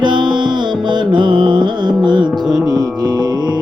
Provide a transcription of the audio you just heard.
ರಾಮನಾಮ ಧ್ವನಿಗೆ.